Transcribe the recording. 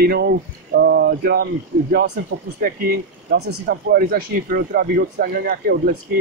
Jinou, dělal jsem focus stacking, dal jsem si tam polarizační filtr, abych odstranil nějaké odlesky.